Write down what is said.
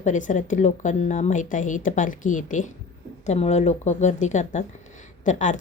परिसरातील लोकांना माहीत आहे इथं पालखी येते, त्यामुळं लोक गर्दी करतात. तर.